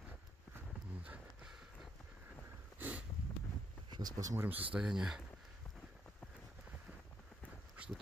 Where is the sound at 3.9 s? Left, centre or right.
Right.